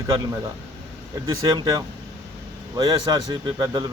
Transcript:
అధికారుల మీద, at the same time YSRCP పెద్దల.